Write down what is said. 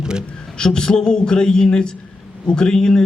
Щоб слово українець, України.